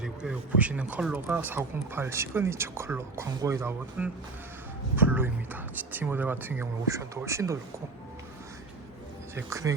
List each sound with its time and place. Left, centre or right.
0.0 s a man's voice: centre
9.3 s speech: centre